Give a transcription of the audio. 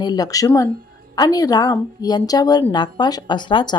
लक्ष्मण आणि राम यांच्यावर नागपाश अस्त्राचा.